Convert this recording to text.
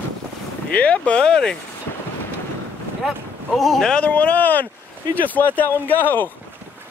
Yeah, buddy. Yep. Oh. Another one on. You just let that one go.